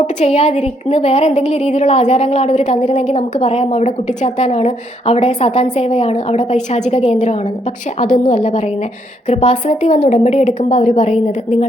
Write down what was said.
ചെയ്യാതിരിക്കുന്ന വേറെ എന്തെങ്കിലും രീതിയിലുള്ള ആചാരങ്ങളാണ് ഇവർ തന്നിരുന്നെങ്കിൽ നമുക്ക് പറയാം അവിടെ കുട്ടിച്ചാത്താനാണ്, അവിടെ സാത്താൻ സേവയാണ്, അവിടെ പൈശാചിക കേന്ദ്രമാണെന്ന്. പക്ഷെ അതൊന്നുമല്ല പറയുന്നത്. കൃപാസനത്തിൽ വന്ന് ഉടമ്പടി എടുക്കുമ്പോൾ അവർ പറയുന്നത് നിങ്ങൾ